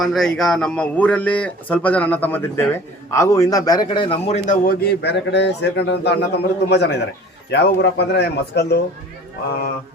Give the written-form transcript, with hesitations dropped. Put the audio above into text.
ಅಂದರೆ ಈಗ ನಮ್ಮ ಊರಲ್ಲಿ ಸ್ವಲ್ಪ ಜನ ಅಣ್ಣ ತಮ್ಮಂದಿದ್ದೇವೆ. ಹಾಗೂ ಇಂದ ಬೇರೆ ಕಡೆ ನಮ್ಮೂರಿಂದ ಹೋಗಿ ಬೇರೆ ಕಡೆ ಸೇರ್ಕೊಂಡಂಥ ಅಣ್ಣ ತಮ್ಮರು ತುಂಬ ಜನ ಇದ್ದಾರೆ. ಯಾವ ಊರಪ್ಪ ಅಂದರೆ ಮಸ್ಕಲ್ಲು.